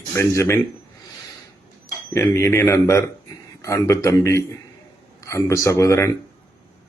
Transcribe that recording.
Benjamin, என் இனிய நண்பர், அன்பு தம்பி, அன்பு சகோதரன்.